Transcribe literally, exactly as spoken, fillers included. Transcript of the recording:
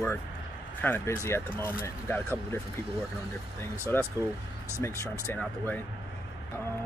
Work. Kind of busy at the moment. Got a couple of different people working on different things, so that's cool. Just make sure I'm staying out the way. Um,